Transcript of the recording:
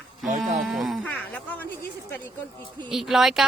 109 คน ค่ะ แล้วก็วันที่ 28 อีกก็อีกที อีก109